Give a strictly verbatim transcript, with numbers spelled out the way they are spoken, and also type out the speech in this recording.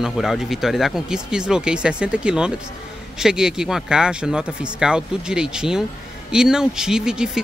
Rural de Vitória da Conquista, desloquei sessenta quilômetros, cheguei aqui com a caixa, nota fiscal, tudo direitinho e não tive dificuldade.